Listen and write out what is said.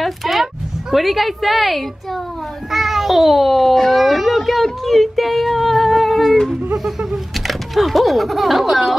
What do you guys say? Dog. Oh, look how cute they are. Oh, hello.